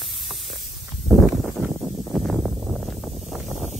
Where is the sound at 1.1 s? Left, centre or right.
Centre.